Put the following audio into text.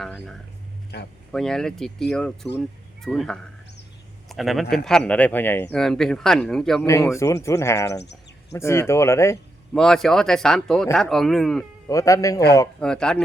นะ ครับ พ่อใหญ่เลยสิตีเอา005 อันนั้นมันเป็นพันแล้วได้พ่อใหญ่ เออมันเป็นพันถึงจะโม 1005นั่นมันสี่ตัวแล้วเด้ บ่สิเอาแต่สามโตวตัดออกหนึ่ง โอ้ตัดหนึ่งออก เออตัด